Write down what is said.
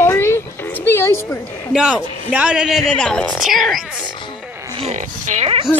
Sorry, it's me, Icebird. No, no, no, no, no, no. It's Terrence.